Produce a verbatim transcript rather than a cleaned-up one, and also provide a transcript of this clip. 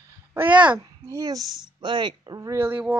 But yeah, he is like really warm.